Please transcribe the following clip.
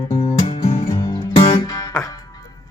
อ่ะ